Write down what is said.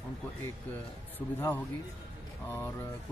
उनको एक सुविधा होगी और।